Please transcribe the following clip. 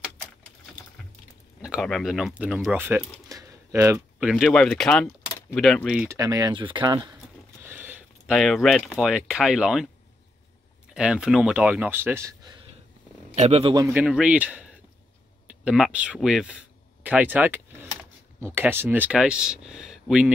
I can't remember the number off it. We're going to do away with the CAN. We don't read MANs with CAN. They are read via K-line for normal diagnostics. However, when we're going to read the maps with KTAG, or KESS in this case, we